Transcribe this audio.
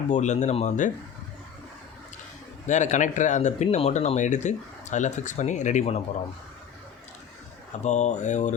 போர்ட்லேருந்து நம்ம வந்து வேறு கனெக்டரை அந்த பின்னை மட்டும் நம்ம எடுத்து அதில் ஃபிக்ஸ் பண்ணி ரெடி பண்ண போகிறோம். அப்போது ஒரு